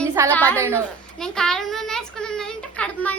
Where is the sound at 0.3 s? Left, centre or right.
Centre.